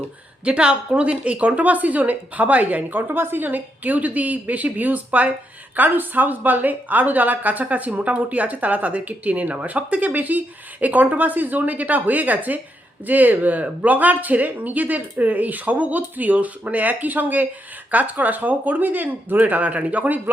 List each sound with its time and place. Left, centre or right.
0.4 s speech: centre